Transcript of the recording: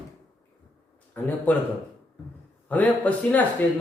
અને પડઘમ. હવે પછીના સ્ટેજમાં.